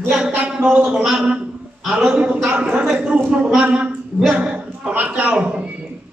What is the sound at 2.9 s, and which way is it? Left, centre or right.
Speech, centre.